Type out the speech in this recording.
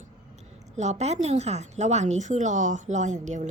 รอแป๊บหนึ่งค่ะ ระหว่างนี้คือรอ รออย่างเดียวเลย